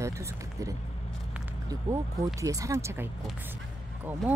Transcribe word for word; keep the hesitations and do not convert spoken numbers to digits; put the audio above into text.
투숙객들은. 그리고 그 뒤에 사랑채가 있고, 뭐.